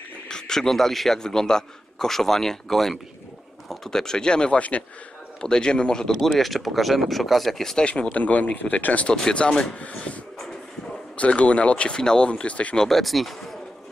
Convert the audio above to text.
Przyglądali się, jak wygląda koszowanie gołębi. O, tutaj przejdziemy właśnie, podejdziemy może do góry, jeszcze pokażemy przy okazji, jak jesteśmy, bo ten gołębnik tutaj często odwiedzamy. Z reguły na locie finałowym tu jesteśmy obecni.